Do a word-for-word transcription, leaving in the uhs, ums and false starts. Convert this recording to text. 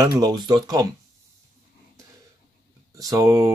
Downloads dot com. So.